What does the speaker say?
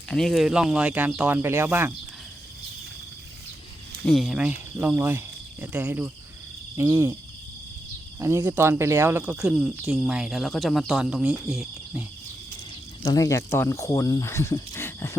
อันนี้คือร่องรอยการตอนไปแล้วบ้าง นี่เห็นไหมร่องรอย เดี๋ยวแต่ให้ดู นี่ อันนี้คือตอนไปแล้วแล้วก็ขึ้นกิ่งใหม่แล้วเราก็จะมาตอนตรงนี้อีกนี่ ตอนแรกอยากตอนโคน